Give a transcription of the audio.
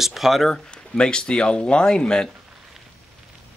Putter makes the alignment.